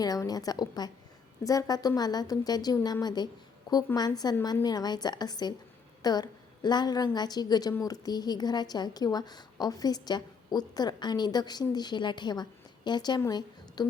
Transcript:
मिळवण्याचा उपाय. जर का तुम्हाला तुमच्या जीवनामध्ये खूप मान सन्मान मिळवायचा असेल तर लाल रंगाची गजमूर्ती ही घराच्या किंवा ऑफिसच्या उत्तर आणि दक्षिण दिशेला ठेवा. याच्यामुळे.